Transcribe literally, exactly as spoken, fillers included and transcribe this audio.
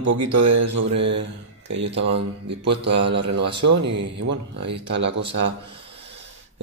Un poquito de sobre que ellos estaban dispuestos a la renovación y, y bueno, ahí está la cosa.